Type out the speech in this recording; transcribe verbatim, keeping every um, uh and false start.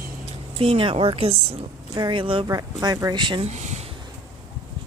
Being at work is very low vibration.